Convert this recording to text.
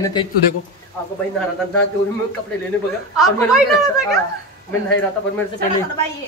तेज तो देखो, आपका भाई नहा रहा था, नहाते हुए मैं कपड़े लेने बगा। आपका भाई नहा रहा था क्या? हाँ, मैं नहा रहा था, पर मेरे से पहले।